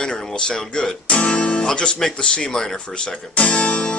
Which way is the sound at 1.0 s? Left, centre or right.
Left.